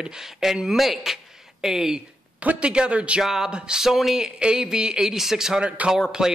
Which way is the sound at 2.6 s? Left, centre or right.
Right.